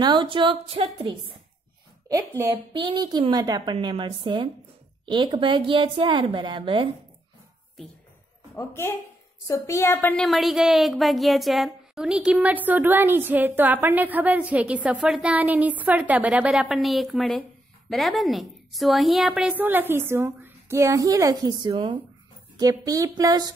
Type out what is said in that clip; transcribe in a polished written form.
9 ચોક 36, એટલે પીની કિંમત આપણને મળશે 1/4 બરાબર પી. ઓકે, સો પી આપણને મળી ગયા 1/4. ક્યુની કિંમત શોધવાની છે, તો આપણને ખબર છે કે સફળતા અને નિષ્ફળતા બરાબર આપણને 1 મળે, બરાબર ને? સો અહીં આપણે શું લખીશું કે અહીં લખીશું કે પી પ્લસ